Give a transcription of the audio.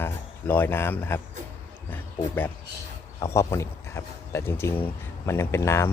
ลอยน้ำนะครับ นะปลูกแบบ อะควาโปนิกนะครับ แต่จริงๆมันยังเป็นน้ำ